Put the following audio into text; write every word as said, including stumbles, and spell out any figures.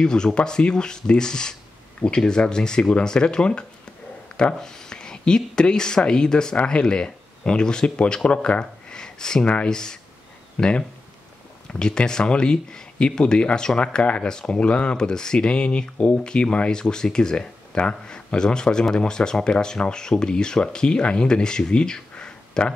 Ou passivos, desses utilizados em segurança eletrônica, tá? E três saídas a relé, onde você pode colocar sinais, né, de tensão ali e poder acionar cargas como lâmpadas, sirene ou o que mais você quiser, tá? Nós vamos fazer uma demonstração operacional sobre isso aqui ainda neste vídeo, tá?